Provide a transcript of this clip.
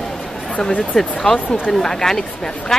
So, wir sitzen jetzt draußen drin, war gar nichts mehr frei.